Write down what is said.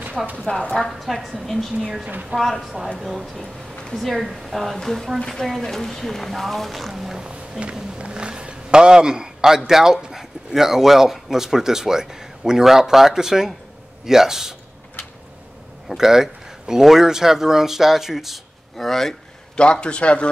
Talked about architects and engineers and products liability. Is there a difference there that we should acknowledge when we're thinking through this? I doubt, well, let's put it this way. When you're out practicing, yes. Okay? Lawyers have their own statutes, all right? Doctors have their